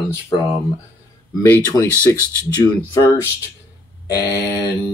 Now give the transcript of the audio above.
Runs from May 26th to June 1st, and